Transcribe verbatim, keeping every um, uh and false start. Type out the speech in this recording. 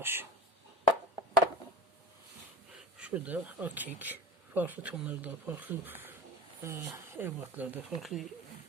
Şurada akik, farklı tonlarda, farklı e, ebatlarda, farklı.